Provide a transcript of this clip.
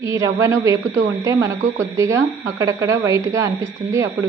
ఈ రవ్వను వేపుతూ ఉంటే మనకు కొద్దిగా అక్కడక్కడ వైట్గా అనిపిస్తుంది. అప్పుడు.